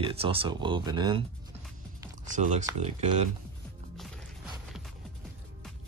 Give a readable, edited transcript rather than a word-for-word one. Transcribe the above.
It's also woven in, so it looks really good.